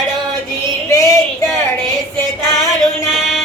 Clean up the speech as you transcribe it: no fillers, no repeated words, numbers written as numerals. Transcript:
જીભે ચડે છે તારું નામ.